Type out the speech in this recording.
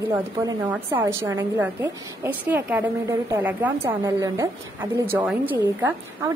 അതുപോലെ നോട്ട്സ് ആവശ്യമാണെങ്കിലും ഒക്കെ SD അക്കാഡമിയുടെ ഒരു ടെലഗ്രാം ചാനലിലുണ്ട്, അതിൽ ജോയിൻ ചെയ്യുക. അവിടെ.